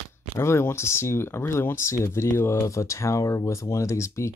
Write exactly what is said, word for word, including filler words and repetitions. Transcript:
I really want to see I really want to see a video of a tower with one of these beacons.